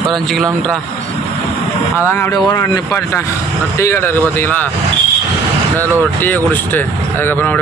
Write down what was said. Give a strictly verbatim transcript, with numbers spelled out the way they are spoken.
ஒரு அஞ்சு கிலோமீட்டரா. அதாங்க அப்படியே ஓரம் நிப்பாட்டிட்டேன். டீ கடை இருக்குது பார்த்தீங்களா, அதில் ஒரு டீயை குடிச்சிட்டு அதுக்கப்புறம் அப்படியே.